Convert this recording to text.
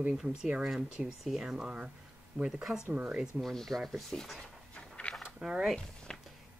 Moving from CRM to CMR, where the customer is more in the driver's seat. All right.